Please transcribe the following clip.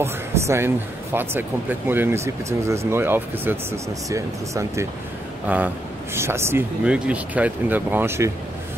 Auch sein Fahrzeug komplett modernisiert bzw. neu aufgesetzt. Das ist eine sehr interessante Chassis-Möglichkeit in der Branche.